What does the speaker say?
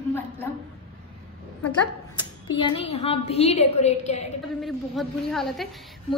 मतलब पिया ने यहाँ भी डेकोरेट किया है। अभी मेरी बहुत बुरी हालत है।